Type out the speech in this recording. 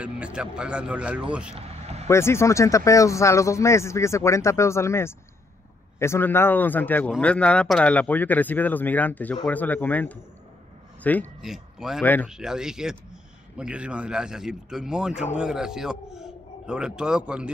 Me está pagando la luz. Pues sí, son 80 pesos a los 2 meses, fíjese, 40 pesos al mes. Eso no es nada, don Santiago. No es nada para el apoyo que recibe de los migrantes. Yo por eso le comento. ¿Sí? Sí. Bueno, pues ya dije. Muchísimas gracias. Y estoy mucho, muy agradecido, sobre todo con Dios.